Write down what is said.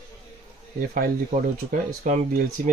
ये file record हो चुका है। इसको हम VLC में।